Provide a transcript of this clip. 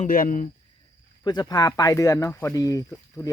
เดือน พฤษภาปลายเดือนเนาะพอดีทุเรียน